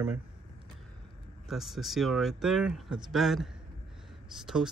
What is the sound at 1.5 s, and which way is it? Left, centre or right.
Speech, centre.